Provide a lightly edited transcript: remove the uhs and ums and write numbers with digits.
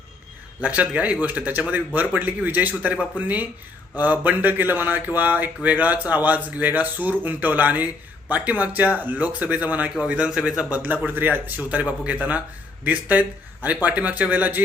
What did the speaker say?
लक्षात घ्या ही गोष्ट. त्याच्यामध्ये भर पडली की विजय शिवतारे बापूंनी बंड केलं म्हणा किंवा एक वेगळाच आवाज, वेगळा सूर उमटवला आणि पाठीमागच्या लोकसभेचा म्हणा किंवा विधानसभेचा बदला कुठेतरी शिवतारे बापू घेताना दिसत आहेत. आणि पाठीमागच्या वेळेला जी